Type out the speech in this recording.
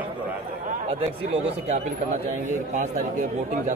अध्यक्ष जी, लोगों से क्या अपील करना चाहेंगे? 5 तारीख के वोटिंग।